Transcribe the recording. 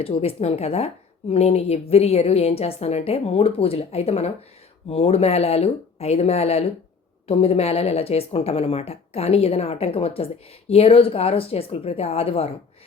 చూపిస్తున్నాను కదా. నేను ఎవ్రీ ఇయర్ ఏం చేస్తానంటే 3 పూజలు అయితే మనం 3 మేళాలు, 5 మేళాలు, 9 మేళాలు ఇలా చేసుకుంటామన్నమాట. కానీ ఏదైనా ఆటంకం వచ్చేస్తుంది, ఏ రోజుకి ఆ రోజు చేసుకోవాలి ప్రతి ఆదివారం.